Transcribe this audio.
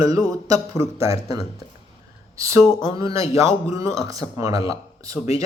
ತಪ್ಪು ಹುಡುಕ್ತಾ ಇರ್ತಾನಂತೆ. ಸೊ ಅವನನ್ನ ಯಾವ ಗುರುನೂ ಅಕ್ಸೆಪ್ಟ್ ಮಾಡಲ್ಲ. ಸೊ.